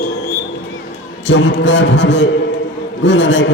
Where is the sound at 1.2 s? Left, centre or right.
Left.